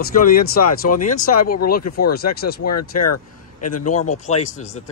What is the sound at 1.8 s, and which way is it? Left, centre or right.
Speech, left.